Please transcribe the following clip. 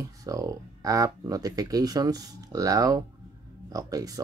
So app notifications, allow. Okay, so